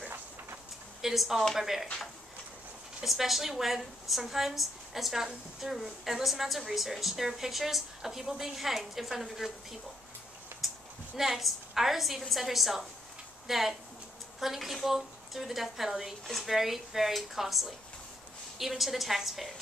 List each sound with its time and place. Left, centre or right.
1.0 s a woman's voice: centre
3.0 s a woman's voice: centre
10.5 s a sound: right
11.1 s a woman's voice: centre